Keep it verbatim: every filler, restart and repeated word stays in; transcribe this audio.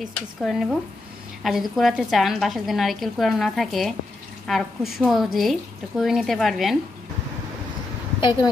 Piece piece করে নেব। আর যদি কুড়াতে চান, বাসায় যদি নারকেল কুড়ানো না থাকে, আর খুব সহজেই তো কুড়িয়ে নিতে পারবেন। এরকম।